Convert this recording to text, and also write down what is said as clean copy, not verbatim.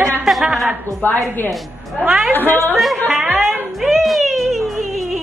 I have to go buy it again. My sister had me.